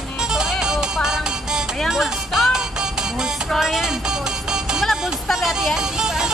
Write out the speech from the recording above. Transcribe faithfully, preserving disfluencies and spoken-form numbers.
Ito eh, oh, parang Kaya nga. Gold star. Gold star yan. Di ba na gold star dati yan? Di ba?